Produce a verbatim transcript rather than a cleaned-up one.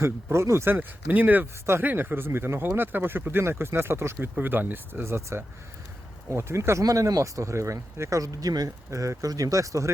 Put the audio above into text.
Про, ну, це не- мені не в ста гривнях, ви розумієте, але головне, треба, щоб людина якось несла трошки відповідальність за це. От, він каже, у мене нема ста гривень. Я кажу до Діми, е, кажу, Дім, дай сто гривень.